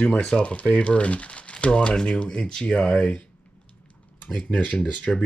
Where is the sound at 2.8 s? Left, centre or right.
Left.